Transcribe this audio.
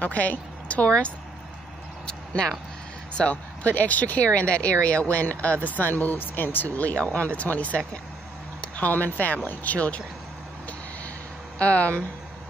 Okay, Taurus? Now, so put extra care in that area when the sun moves into Leo on the 22nd. Home and family, children.